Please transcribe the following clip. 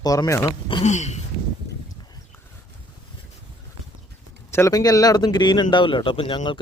പുറമെയാണ്. ചിലപ്പോൾ എനിക്ക് എല്ലായിടത്തും ഗ്രീൻ ഉണ്ടാവില്ല കേട്ടോ. അപ്പം ഞങ്ങൾക്ക്